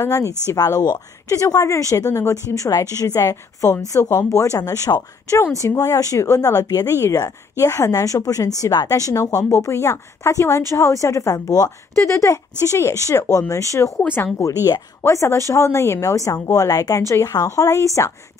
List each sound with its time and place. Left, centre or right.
0.0 s speech: left
0.6 s speech: left
12.0 s speech: left
14.0 s speech: left
14.4 s speech: left
16.6 s speech: left